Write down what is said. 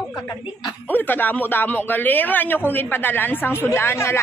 Kakanding. Uy, kadamo-damo gali. Wala nyo ko ginpadalaan sang sudan nga.